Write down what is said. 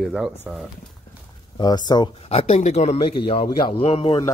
Is outside. So I think they're gonna make it, y'all. We got one more night.